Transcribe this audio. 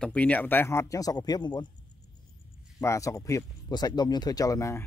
ទាំងពីរនាក់ប៉ុន្តែហត់អញ្ចឹងសុខភាពបងប្អូនបាទសុខភាពព្រោះសាច់ដុំយើងធ្វើចលនា។